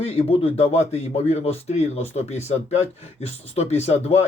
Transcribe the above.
І будуть давати, ймовірно, стрільно 155 і 152.